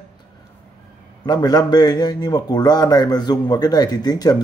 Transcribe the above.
515B nhé. Nhưng mà củ loa này mà dùng vào cái này thì tiếng trầm.